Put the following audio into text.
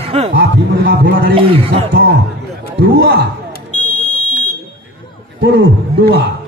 Abi menerima bola dari Sabto. 22.